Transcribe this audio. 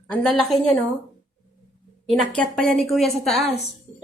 Ang lalaki niya, no? Inakyat pa yan ni Kuya sa taas.